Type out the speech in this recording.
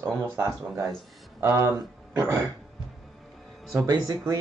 Almost last one, guys. So basically,